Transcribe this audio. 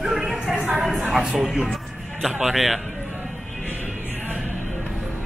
Park Seo Joon. Cah Korea.